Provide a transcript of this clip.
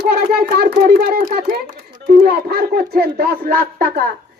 করা যায় তার পরিবারের কাছে তিনি অফার করছেন 10 লাখ টাকা।